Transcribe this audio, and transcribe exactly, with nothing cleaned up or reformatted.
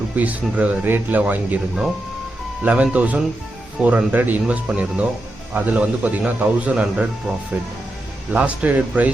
ருபீஸ்ன்ற ரேட்டில் வாங்கியிருந்தோம். Eleven thousand four hundred invest பண்ணியிருந்தோம். அதில் வந்து பார்த்திங்கன்னா thousand hundred profit. Last traded price.